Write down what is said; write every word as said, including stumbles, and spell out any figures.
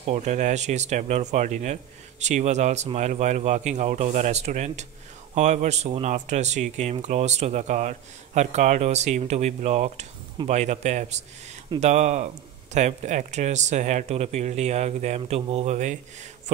Reporter as she stepped out for dinner. She was all smile while walking out of the restaurant. However, soon after she came close to the car, her car door seemed to be blocked by the paps. The theft actress had to repeatedly urge them to move away.